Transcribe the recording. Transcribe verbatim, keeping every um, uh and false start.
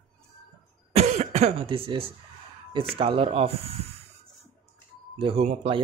This is its color of the home appliance.